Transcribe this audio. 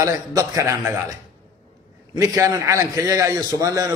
Leh dadkana annagaa leh. Ninkaanan calanka yaga iyo Somaliland.